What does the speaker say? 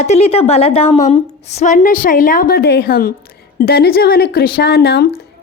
అతులిత బలధామం స్వర్ణ శైలాభదేహం ధనుజవన కృశానాం.